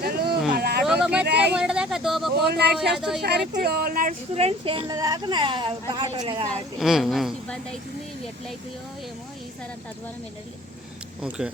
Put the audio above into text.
రోగం వచ్చే మొన్నటిదాకా దోమ కోటు అదో ఇదో. ఇప్పుడు నడుస్తున్నాను చేనుల దాకా ఆటోలే కాబట్టి. మస్తు ఇబ్బంది అవుతుంది. ఇవి ఎట్లయితాయో ఏమో. ఈసారి అంత అధ్వానం ఎన్నడూ. ఓకే.